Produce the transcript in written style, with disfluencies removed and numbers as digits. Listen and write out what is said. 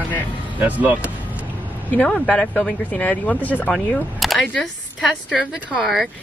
That's luck. You know I'm bad at filming, Christina. Do you want this just on you? I just test drove the car.